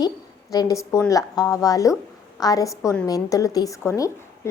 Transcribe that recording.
2 స్పూన్ల ఆవాలు, అర స్పూన్ మెంతులు తీసుకొని.